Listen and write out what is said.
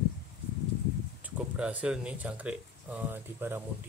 Cukup berhasil nih jangkrik di Barramundi.